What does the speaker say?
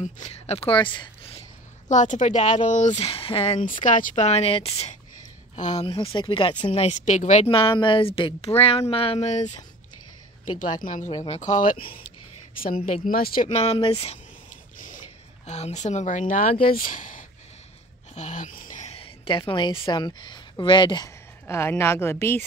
Of course, lots of our dattles and Scotch bonnets. Looks like we got some nice big red mamas, big brown mamas, big black mamas, whatever you want to call it. Some big mustard mamas. Some of our nagas. Definitely some red Naglah Beast.